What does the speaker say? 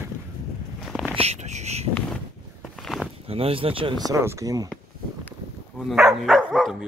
Ищет ощущение. Она изначально сразу к нему. Вон она наверху там.